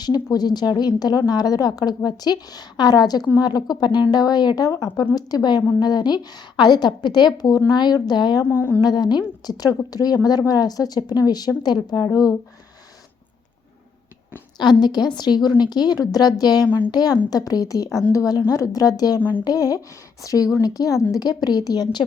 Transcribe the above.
పూజించాడు. ఇంతలో నారదుడు అక్కడకు వచ్చి ఆ రాజకుమారులకు 12వ ఏట అపమృత్యు భయం ఉన్నదని, అది తప్పితే పూర్ణాయుర్దాయం ఉన్నదని చిత్రగుప్తుడు యమధర్మరాజుతో చెప్పిన విషయం తెలిపాడు. అందుకే శ్రీగురునికి రుద్రాధ్యాయం అంటే అంత ప్రీతి. అందువలన రుద్రాధ్యాయం అంటే శ్రీగురునికి అందుకే ప్రీతి అని.